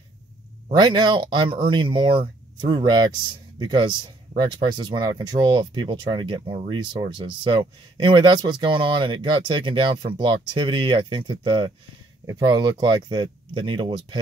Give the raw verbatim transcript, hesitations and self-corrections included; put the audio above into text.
Right now, I'm earning more through Rex because Rex prices went out of control of people trying to get more resources. So anyway, that's what's going on, and it got taken down from Blocktivity. I think that the it probably looked like that the needle was